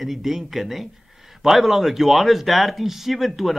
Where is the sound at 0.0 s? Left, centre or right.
Centre.